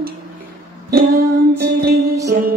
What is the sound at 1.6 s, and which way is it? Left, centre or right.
Music, right.